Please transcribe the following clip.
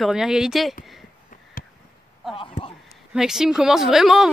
Revenir à égalité. Maxime commence vraiment.